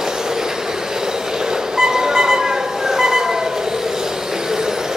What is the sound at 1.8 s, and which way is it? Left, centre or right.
Train, right.